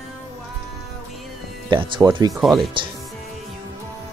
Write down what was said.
That's what we call it.